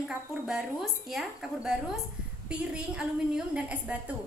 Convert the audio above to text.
Kapur barus ya, kapur barus, piring aluminium dan es batu.